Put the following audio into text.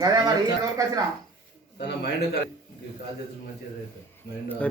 అదే మరి ఈ తోలుకొచ్చిన. తన మైండ్ కాల్ చేతులు మంచిగా అవుతాయి మైండ్.